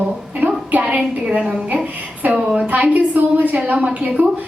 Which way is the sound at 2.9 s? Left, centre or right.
Right.